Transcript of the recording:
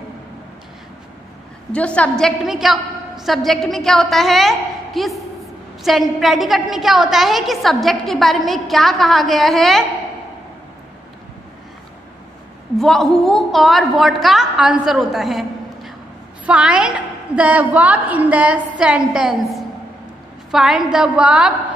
जो सब्जेक्ट में क्या होता है कि प्रेडिकेट में क्या होता है कि सब्जेक्ट के बारे में क्या कहा गया है, हु और व्हाट का आंसर होता है। Find the verb in the sentence. Find the verb.